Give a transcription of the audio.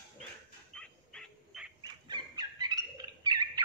(no speech)